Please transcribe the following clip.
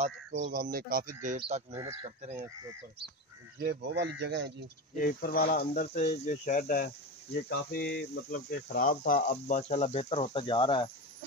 रात को हमने काफ़ी देर तक मेहनत करते रहे हैं इसके ऊपर। ये वो वाली जगह है जी, ये ऊपर वाला अंदर से ये शेड है, ये काफ़ी मतलब कि ख़राब था, अब माशाल्लाह बेहतर होता जा रहा है।